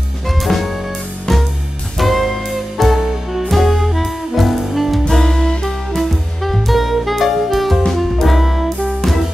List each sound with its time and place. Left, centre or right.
0.4 s music: centre
2.0 s music: centre
5.2 s music: centre
5.9 s music: centre